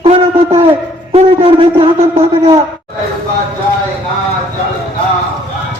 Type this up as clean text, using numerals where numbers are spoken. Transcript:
কোনো মতে কুড়িটার বেশি আসন পাবে না। যায় না, চলে না।